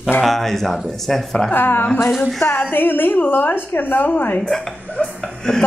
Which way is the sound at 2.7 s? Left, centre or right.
Left.